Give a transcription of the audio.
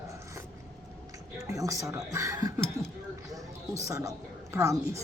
Ay, ang sarap. Ang sarap. Promise.